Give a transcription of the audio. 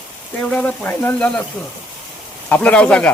तेवढ्याला final झालं असतं. आपलं नाव सांगा.